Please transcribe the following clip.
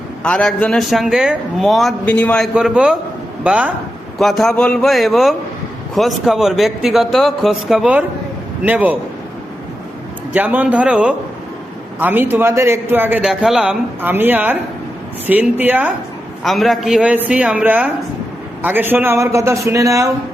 আর একজনের সঙ্গে মত বিনিময় করব বা কথা বলবো এবং খোঁজ খবর, ব্যক্তিগত খোঁজ খবর নেব। যেমন ধরো, আমি তোমাদের একটু আগে দেখালাম, আমি আর সিনথিয়া আমরা কি হয়েছি। আমরা আগে শোনো, আমার কথা শুনে নাও।